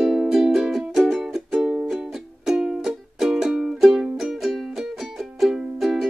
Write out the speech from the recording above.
(no speech)